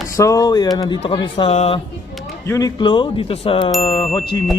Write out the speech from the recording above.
So, yan, nandito kami sa Uniqlo, dito sa Ho Chi Minh.